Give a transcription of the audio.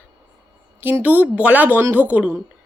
কিন্তু বলা বন্ধ করুন।